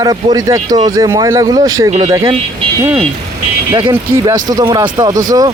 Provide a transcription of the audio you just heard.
পরিত্যক্ত যে ময়লাগুলো সেগুলো দেখেন। দেখেন কি ব্যস্ততম রাস্তা, অথচ।